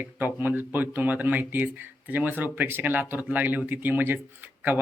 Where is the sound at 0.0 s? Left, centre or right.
Right.